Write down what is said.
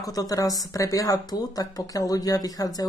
Ako to teraz prebieha tu, tak pokiaľ ľudia vychádzajú